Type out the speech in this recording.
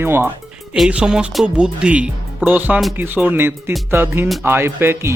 নেওয়া, এই সমস্ত বুদ্ধি প্রশান্ত কিশোর নেতৃত্বাধীন আইপ্যাকই।